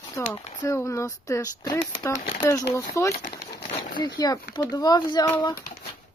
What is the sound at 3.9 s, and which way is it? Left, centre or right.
Speech, left.